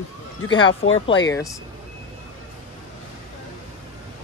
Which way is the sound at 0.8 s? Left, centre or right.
Centre.